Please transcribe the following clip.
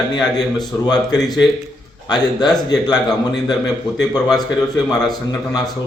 આજે અમે શરૂઆત કરી છે. આજે 10 જેટલા ગામોની અંદર મેં પોતે પ્રવાસ કર્યો છે. મારા સંગઠનના સૌ